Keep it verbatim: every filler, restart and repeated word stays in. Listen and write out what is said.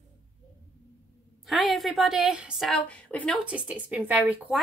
Hi everybody. So we've noticed it's been very quiet.